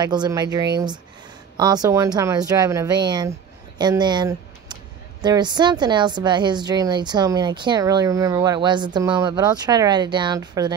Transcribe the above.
In my dreams. Also, one time I was driving a van, and then there was something else about his dream that he told me, and I can't really remember what it was at the moment, but I'll try to write it down for the next.